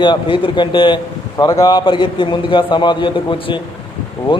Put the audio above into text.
పేతురు కంటే త్వరగా పరిగెత్తి ముందుగా సమాధి యొద్దకు వచ్చి.